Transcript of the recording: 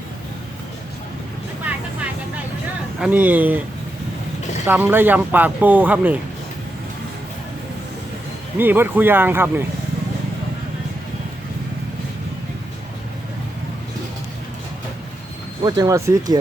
อันนี้ ตำและยำปากปูครับนี่ มีเบิดคุยางครับนี่ ว่าจังหวัดศรีเกียร